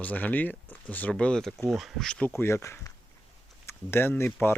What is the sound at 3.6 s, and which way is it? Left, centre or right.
Speech, left.